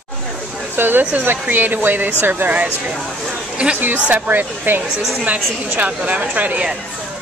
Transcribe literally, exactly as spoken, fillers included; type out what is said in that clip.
So this is the creative way they serve their ice cream. Two separate things. This is Mexican chocolate. I haven't tried it yet.